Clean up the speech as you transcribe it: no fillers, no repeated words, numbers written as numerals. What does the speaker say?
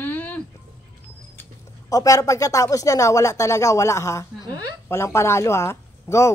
O, pero pagkatapos niya na, wala talaga, wala ha. Walang panalo ha. Go!